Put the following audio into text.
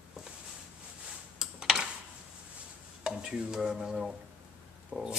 Into my little bowl.